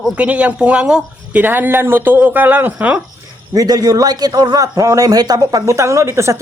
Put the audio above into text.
Og kini iyang pungango, kinahanglan mo tuo ka lang, ha? Whether you like it or not, mao na mahitabo pagbutang, no, dito sa.